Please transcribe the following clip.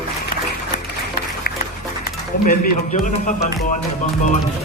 ผมเห็นมีความเยอะนะครับบางบอนเนี่ยบางบอน